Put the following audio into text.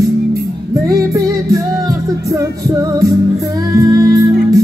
Maybe just a touch of the hand.